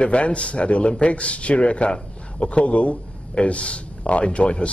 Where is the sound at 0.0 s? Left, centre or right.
Left.